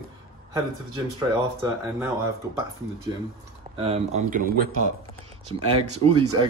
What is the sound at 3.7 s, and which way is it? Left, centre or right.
Speech, centre.